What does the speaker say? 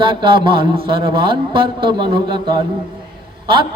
Kaman সর্বান Partha মনোগতান।